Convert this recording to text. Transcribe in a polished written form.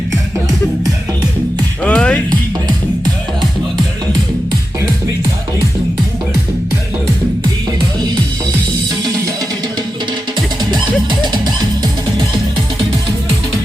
Oi.